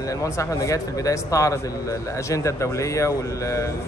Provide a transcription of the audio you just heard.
المهندس أحمد مجاهد في البداية استعرض الأجندة الدولية.